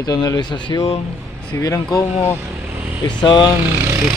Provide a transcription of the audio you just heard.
Peatonalización, si vieran cómo estaban.